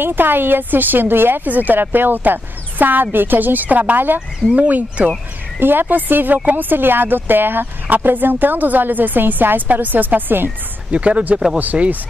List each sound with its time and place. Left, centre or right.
0.0 s speech: right
1.4 s speech: right
4.6 s speech: right
5.6 s speech: right
10.9 s speech: right